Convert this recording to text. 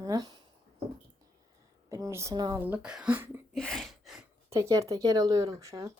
Birincisini aldık. Teker teker alıyorum şu an.